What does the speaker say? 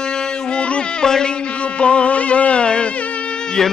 உருப்பளிங்கு போல்.